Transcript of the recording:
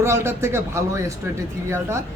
আলট্রার থেকে ভালো S23 ultra.